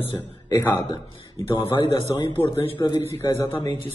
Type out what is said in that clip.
Errada. Então a validação é importante para verificar exatamente isso.